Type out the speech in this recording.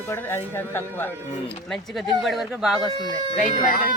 కూడా అది చాలా తక్కువ. మంచిగా దిగుబడి వరకు బాగా వస్తుంది. రైతు వారికి.